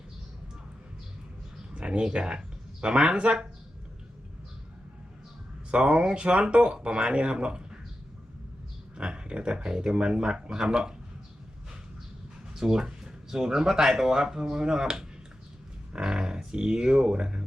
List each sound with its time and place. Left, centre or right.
1.7 s speech: right
5.7 s speech: right
9.0 s a sound: right
9.6 s speech: right
12.5 s speech: centre